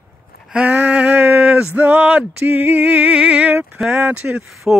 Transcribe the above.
As the deer panteth for.